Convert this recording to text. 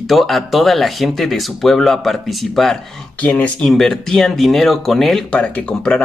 A toda la gente de su pueblo a participar, quienes invertían dinero con él para que comprara.